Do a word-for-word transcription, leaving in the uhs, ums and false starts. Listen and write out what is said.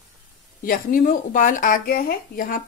यखनी में उबाल आ गया है। यहाँ।